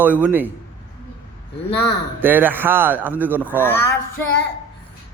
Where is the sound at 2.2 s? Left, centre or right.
Centre.